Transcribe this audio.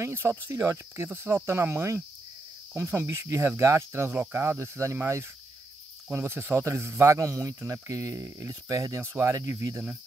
E solta os filhotes, porque você soltando a mãe, como são bichos de resgate, translocado, esses animais, quando você solta, eles vagam muito, né? Porque eles perdem a sua área de vida, né?